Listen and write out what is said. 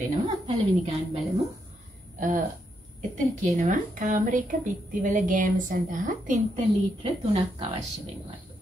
වෙනවා. පළවෙනි ගාන බලමු. එතන කියනවා කාමරයක බිත්තිවල ගෑම සඳහා තින්ත ලීටර 3ක් අවශ්‍ය වෙනවා.